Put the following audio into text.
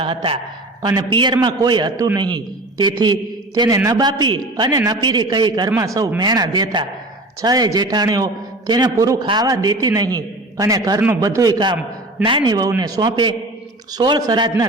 હતા અને પિયરમાં કોઈ હતું નહીં, તેથી તેને નબાપી અને નપીરી કહી ઘરમાં સૌ મેણા દેતા. છ જેઠાણીઓ તેને પૂરું ખાવા દેતી નહીં અને ઘરનું બધુંય કામ નાની વહુને સોંપે. 16 શ્રાદ્ધના.